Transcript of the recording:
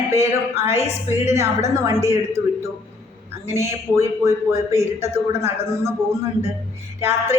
വേഗം ഹൈ സ്പീഡിന് അവിടെ നിന്ന് വണ്ടി എടുത്തു വിട്ടു. അങ്ങനെ പോയി പോയി പോയപ്പോൾ ഇരുട്ടത്ത് കൂടെ നടന്നു പോകുന്നുണ്ട്. രാത്രി.